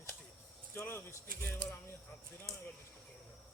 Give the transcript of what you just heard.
চলো বৃষ্টিকে এবার আমি হাত দিলাম, এবার বৃষ্টি পড়বে।